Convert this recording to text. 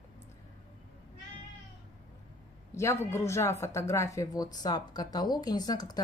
Я выгружаю фотографии в WhatsApp каталог. Я не знаю, как это.